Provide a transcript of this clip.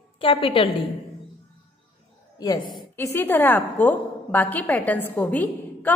Capital D. Yes, इसी तरह आपको बाकी पैटर्न्स को भी।